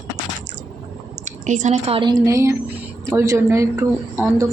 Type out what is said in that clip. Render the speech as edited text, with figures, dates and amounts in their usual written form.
এখানে কারেন্ট নেই, ওই জন্য একটু অন্ধকার।